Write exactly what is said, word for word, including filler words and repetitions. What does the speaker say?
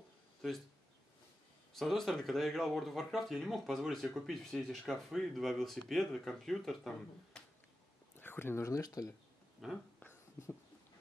То есть, с одной стороны, когда я играл в World of Warcraft, я не мог позволить себе купить все эти шкафы, два велосипеда, компьютер там. Хули нужны, что ли? А?